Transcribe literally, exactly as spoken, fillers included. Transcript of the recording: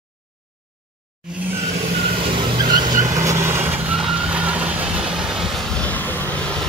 (no speech)